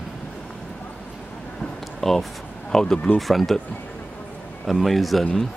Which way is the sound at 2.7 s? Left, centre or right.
Centre.